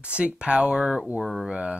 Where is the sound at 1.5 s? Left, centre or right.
Right.